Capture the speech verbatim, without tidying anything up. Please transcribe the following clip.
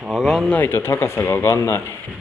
上がんないと高さが上がんない。